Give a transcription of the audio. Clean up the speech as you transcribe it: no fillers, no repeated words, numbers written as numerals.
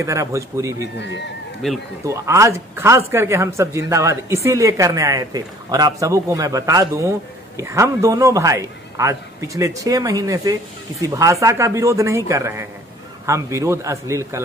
तरह भोजपुरी भी गूंजे। बिल्कुल। तो आज खास करके हम सब जिंदाबाद इसीलिए करने आए थे। और आप सबों को मैं बता दूं कि हम दोनों भाई आज पिछले 6 महीने से किसी भाषा का विरोध नहीं कर रहे हैं। हम विरोध अश्लील कला।